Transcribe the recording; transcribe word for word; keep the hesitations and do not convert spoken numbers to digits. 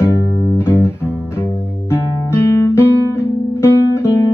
(no speech)